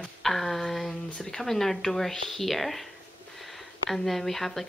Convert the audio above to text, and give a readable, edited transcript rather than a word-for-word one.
And so we come in our door here, and then we have